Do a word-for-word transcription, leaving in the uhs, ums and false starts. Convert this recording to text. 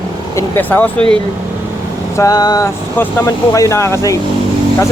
Invest sa hose reel. Sa hose naman po kayo nakakasave. Kasi